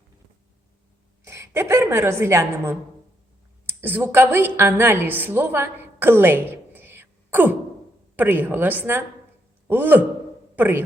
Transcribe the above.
Тепер ми розглянемо звуковий аналіз слова "клей". К приголосна, Л приголосна.